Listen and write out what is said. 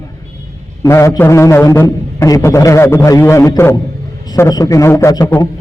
મારા ચરણોમાં વંદન. અહીં પધારેલા બધા યુવા મિત્રો, સરસ્વતીના ઉપાસકો.